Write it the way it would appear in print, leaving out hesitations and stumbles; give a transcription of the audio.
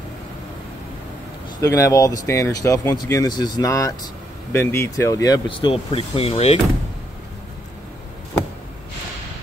Still gonna have all the standard stuff. Once again, this has not been detailed yet, but still a pretty clean rig.